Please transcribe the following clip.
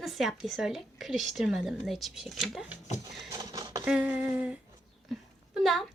Nasıl yaptıysa öyle karıştırmadım da hiçbir şekilde. Bu da.